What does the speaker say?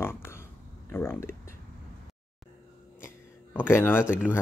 Around it. Okay, now that the glue